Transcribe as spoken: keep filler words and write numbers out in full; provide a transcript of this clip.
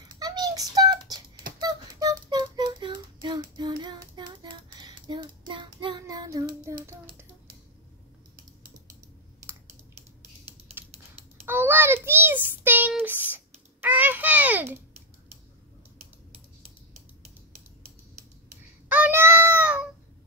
I'm being stopped. No, no, no, no, no, no, no, no, no, no, no, no, no, no, no, no, no, no. A lot of these things are ahead. Oh no!